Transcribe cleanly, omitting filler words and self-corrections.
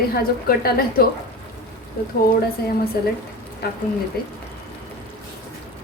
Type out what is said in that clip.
हा जो कट आला तो तो थोडासा या मसाल्यात टाकून घेते.